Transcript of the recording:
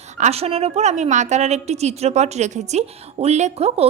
আসনের ওপর আমি মা তারার একটি চিত্রপট রেখেছি। উল্লেখ্য,